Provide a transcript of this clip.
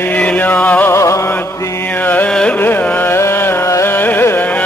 Leyla diyerek.